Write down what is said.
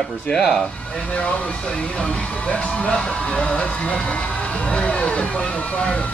Yeah. And they're always saying, you know, that's nothing, you know, that's nothing. And here it is, a flame of fire that